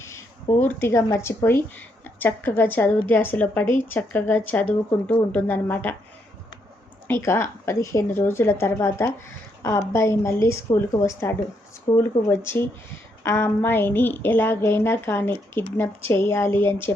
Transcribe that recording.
పూర్తిగా మర్చిపోయి చక్కగా చదువు ధ్యాసలో పడి చక్కగా చదువుకుంటూ ఉంటుందన్నమాట. ఇక 15 రోజుల తర్వాత ఆ అబ్బాయి మళ్ళీ స్కూల్కు వస్తాడు. స్కూల్కు వచ్చి ఆ అమ్మాయిని ఎలాగైనా కానీ కిడ్నాప్ చేయాలి అని చెప్పి.